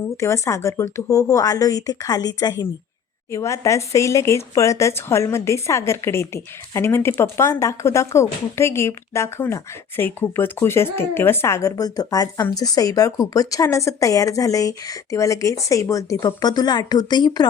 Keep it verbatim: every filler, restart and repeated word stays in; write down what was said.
तेव्हा सागर बोलतो, हो हो आलो, इथे खालीच आहे मी. तेव्हा आता सई लगेच पळतच हॉलमध्ये सागरकडे येते आणि म्हणते, पप्पा दाखव दाखव, कुठे गिफ्ट दाखव ना. सई खूपच खुश असते. तेव्हा सागर बोलतो, आज आमचं सईबाळ खूपच छान असं तयार झालंय. तेव्हा लगेच सई बोलते, पप्पा तुला आठवतं ही फ्रॉक?